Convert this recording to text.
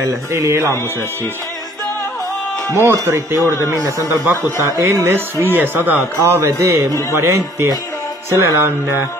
Helielamuses siis. Mootorite juurde minnes on tal pakkuda LS 500 AVD varianti, sellel on.